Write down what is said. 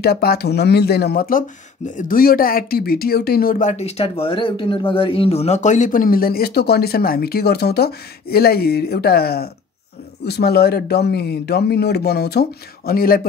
Path हुन मिल्दैन, मतलब दुईवटा एक्टिभिटी एउटै नोडबाट स्टार्ट भएर एउटै नोडमा गएर इन्ड हुन कहिले पनि मिल्दैन। यस्तो कन्डिसनमा हामी के गर्छौँ त, यसलाई एउटा उसमा लगेर डम्मी नोड बनाउँछौँ अनि यसलाई।